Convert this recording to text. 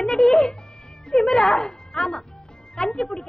என்னடி திமிரா? ஆமா, கஞ்சி குடிக்க.